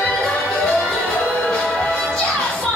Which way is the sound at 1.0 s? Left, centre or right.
Left.